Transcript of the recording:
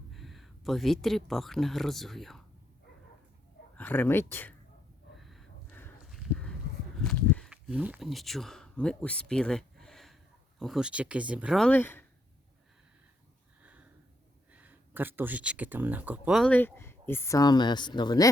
В повітрі пахне грозою. Гримить. Ну, нічого, ми успіли. Огурчики зібрали, картошечки там накопали. І саме основне.